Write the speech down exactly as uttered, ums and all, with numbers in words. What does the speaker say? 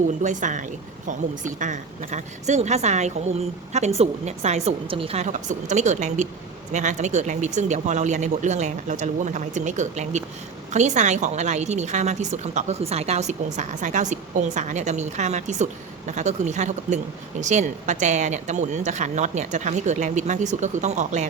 ณด้วยไซน์ของมุมซีตานะคะ ซึ่งถ้าไซน์ของมุมถ้าเป็นศูนย์เนี่ยไซน์ศูนย์จะมีค่าเท่ากับศูนย์จะไม่เกิดแรงบิดใช่ไหมคะจะไม่เกิดแรงบิดซึ่งเดี๋ยวพอเราเรียนในบทเรื่องแรงอะเราจะรู้ว่ามันทำไมจึงไม่เกิดแรงบิด คราวนี้ไซน์ของอะไรที่มีค่ามากที่สุดคำตอบก็คือไซน์เก้าสิบ องศาไซน์เก้าสิบ องศาเนี่ยจะมีค่ามากที่สุดนะคะก็คือมีค่าเท่ากับ หนึ่ง อย่างเช่นประแจเนี่ยจะหมุนจะขันน็อตเนี่ยจะทำให้เกิดแรงบิดมากที่สุดก็คือต้องออกแรง